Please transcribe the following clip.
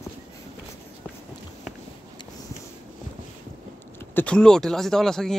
त्यो ठुलो होटेल अझै तल छ कि?